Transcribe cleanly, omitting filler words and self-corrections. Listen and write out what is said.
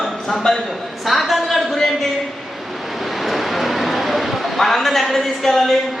సంపాదించు. సాతాను గాడి గురి ఏంటి? మనందరిని ఎక్కడ తీసుకెళ్ళాలి?